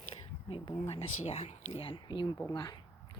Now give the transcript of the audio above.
May bunga na siya. Yan, yung bunga.